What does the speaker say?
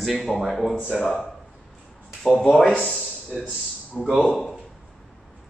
Using for my own setup. For voice, it's Google.